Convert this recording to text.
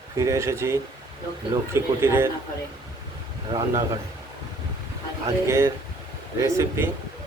ফিরে এসেছি লক্ষ্মী কুটিরের রান্নাঘরে। আজকের রেসিপি।